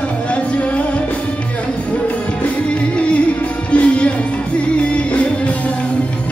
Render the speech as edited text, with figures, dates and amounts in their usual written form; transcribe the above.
Saja, yang penting dia setia.